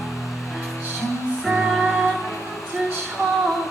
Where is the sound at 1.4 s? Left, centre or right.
Centre.